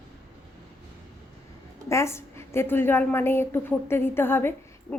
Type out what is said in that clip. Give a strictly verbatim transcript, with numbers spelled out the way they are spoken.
ব্যাস, তেঁতুল জল মানেই একটু ফুটতে দিতে হবে।